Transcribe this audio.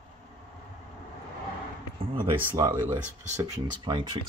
Or are they slightly less? Perception's playing tricks.